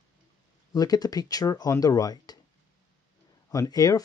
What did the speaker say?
Look at the picture on the right. An air